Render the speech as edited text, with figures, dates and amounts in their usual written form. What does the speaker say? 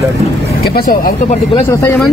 ¿Qué pasó? ¿Auto particular se lo está llamando?